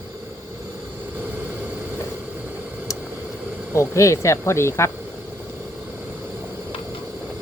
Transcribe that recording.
โอเคแซ่บพอดีครับ